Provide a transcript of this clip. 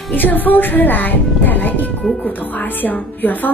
一阵风吹来，带来一股股的花香。远方。